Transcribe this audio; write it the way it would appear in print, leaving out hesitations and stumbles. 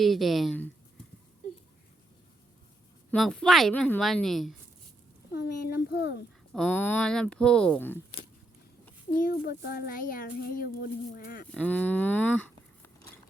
สีแดง หมากไฟมันบ่นี่ บ่แม่น ลำโพง อ๋อ ลำโพง มีอุปกรณ์หลายอย่างให้อยู่บนหัว อ๋อ